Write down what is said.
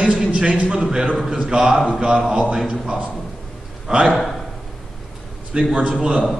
Things can change for the better because with God, all things are possible. All right? Speak words of love.